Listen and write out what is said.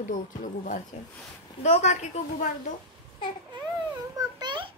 दो, चलो गुब्बार, चलो दो काकी को गुब्बार दो।